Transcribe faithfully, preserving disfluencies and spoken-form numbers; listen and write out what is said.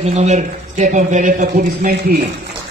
Номер Стефан Велев, аплодисменти.